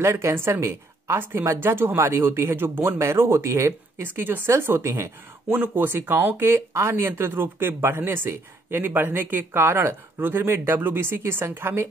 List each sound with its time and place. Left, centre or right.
0.0 s a woman's voice: right
3.0 s a woman's voice: right
4.0 s a woman's voice: right
5.6 s speech: right
6.5 s speech: right